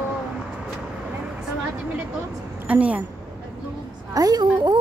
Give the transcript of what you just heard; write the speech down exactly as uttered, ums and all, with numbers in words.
Sa Ate Milito. Ano yan? Ay, oo.